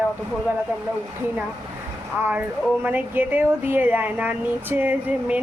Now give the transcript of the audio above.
অত ভোরবেলাতে আমরা উঠি না। আর ও মানে গেটেও দিয়ে যায় না, নিচে যে মেন।